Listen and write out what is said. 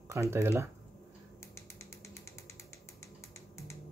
ಕಾಣ್ತಾ ಇದೆಯಲ್ಲ.